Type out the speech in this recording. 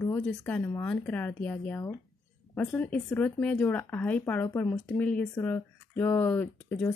हो जिसका अनुमान करार दिया गया हो। मसलन इस सूरत में जो 2.5 पाड़ों पर मुश्तमिल ये जो।